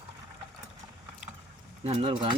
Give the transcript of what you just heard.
Nan nor kan.